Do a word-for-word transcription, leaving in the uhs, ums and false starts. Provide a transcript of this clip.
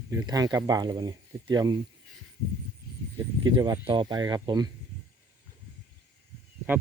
เดินทางกลับบ้านแล้ววันนี้ไปเตรียม เฮ็ดกิจวัตรต่อไปครับผม ครับ